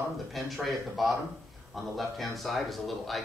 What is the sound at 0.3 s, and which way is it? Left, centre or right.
Speech, centre.